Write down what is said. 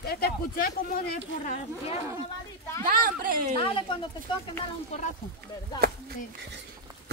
Te escuché como de porrazo. ¡Da, hombre! Dale, cuando te toquen, dale un porrazo. ¿Verdad? Sí.